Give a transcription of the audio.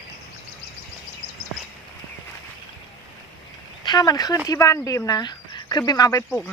ถ้ามันขึ้นที่บ้านบีมนะ คือบีมเอาไปปลูก